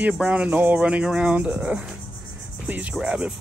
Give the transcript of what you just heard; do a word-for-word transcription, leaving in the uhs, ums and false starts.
A brown anole running around. Uh, please grab it.